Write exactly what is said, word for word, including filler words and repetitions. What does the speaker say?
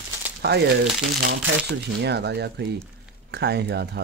他也经常拍视频啊，大家可以看一下他。